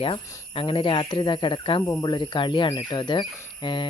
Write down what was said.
അങ്ങനെ രാത്രി ഇതാ കിടക്കാൻ പോകുമ്പോഴൊരു കളിയാണ് കേട്ടോ അത്.